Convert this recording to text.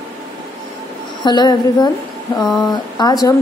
hello everyone, आज हम